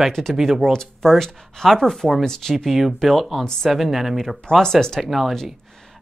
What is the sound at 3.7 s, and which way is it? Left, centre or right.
Speech, centre.